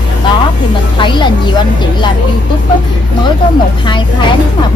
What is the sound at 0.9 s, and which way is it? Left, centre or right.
Speech, centre.